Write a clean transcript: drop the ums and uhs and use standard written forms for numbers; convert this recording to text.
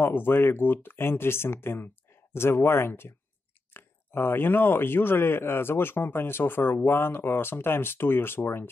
Very good, interesting thing, the warranty. You know, usually the watch companies offer 1 or sometimes 2 years warranty.